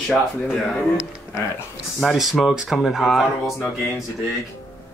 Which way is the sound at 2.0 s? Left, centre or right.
Centre.